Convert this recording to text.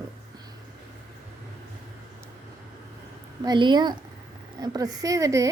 വലിയ പ്രസ് ചെയ്തിട്ട്.